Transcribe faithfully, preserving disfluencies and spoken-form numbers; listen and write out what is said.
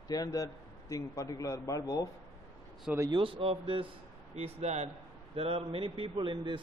Turn that thing particular bulb off. So the use of this is that there are many people in this.